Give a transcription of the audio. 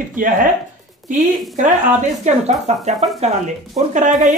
किया है कि क्रय आदेश के अनुसार सत्यापन करा ले। कौन कराएगा? ये?